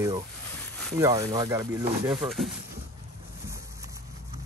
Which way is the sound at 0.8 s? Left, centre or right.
Centre.